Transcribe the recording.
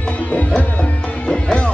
Ayo.